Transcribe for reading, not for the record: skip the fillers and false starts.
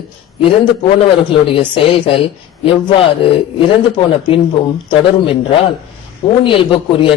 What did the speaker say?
இறந்து போனவர்களுடைய செயல்கள் எவ்வாறு இறந்து போன பின்பும் தொடரும் என்றால், ஊன் இயல்புக்குரிய.